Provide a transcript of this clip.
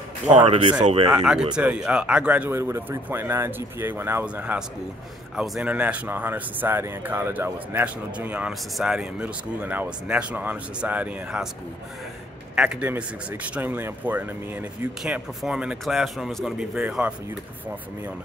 Part of this over at I can tell you, I graduated with a 3.9 GPA when I was in high school. I was International Honor Society in college. I was National Junior Honor Society in middle school, and I was National Honor Society in high school. Academics is extremely important to me, and if you can't perform in the classroom, it's going to be very hard for you to perform for me on the